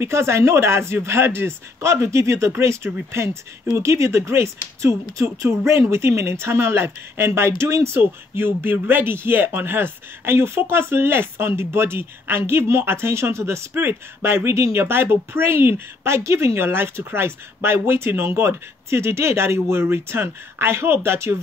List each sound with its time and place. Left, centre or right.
0.0 s speech: right